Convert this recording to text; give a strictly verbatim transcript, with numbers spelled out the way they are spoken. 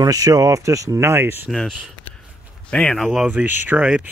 Gonna show off this niceness. Man, I love these stripes.